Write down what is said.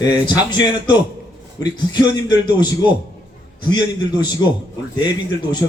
예, 잠시 후에는 또 우리 국회의원님들도 오시고 구의원님들도 오시고 오늘 내빈들도 오셔.